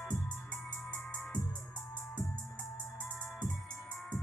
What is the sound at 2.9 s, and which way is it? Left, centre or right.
Music, centre.